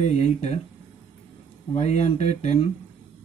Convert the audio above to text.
8, Y అంటే 10.